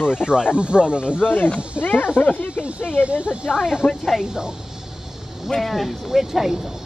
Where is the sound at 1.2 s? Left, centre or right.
Left.